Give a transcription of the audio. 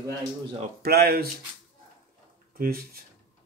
We're gonna use our pliers, twist.